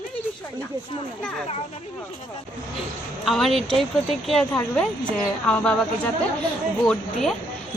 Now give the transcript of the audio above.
আমার এটাই প্রতিক্রিয়া থাকবে যে আমার বাবাকে যাতে ভোট দিয়ে।